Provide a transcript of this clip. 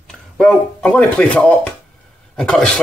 Well, I'm going to plate it up and cut the